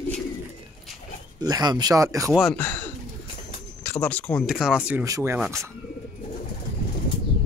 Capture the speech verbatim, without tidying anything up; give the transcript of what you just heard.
اللحم مشى الاخوان، تقدر تكون déclaration شوية ناقصه.